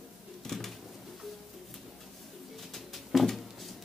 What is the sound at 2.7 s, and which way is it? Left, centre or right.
Music, centre.